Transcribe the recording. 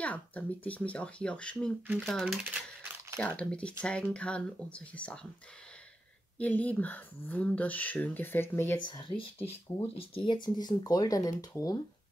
Ja, damit ich mich auch hier auch schminken kann. Ja, damit ich zeigen kann und solche Sachen. Ihr Lieben, wunderschön, gefällt mir jetzt richtig gut. Ich gehe jetzt in diesen goldenen Ton.